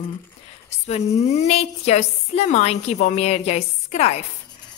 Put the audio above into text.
So net jou slim handjie waarmee jy skryf.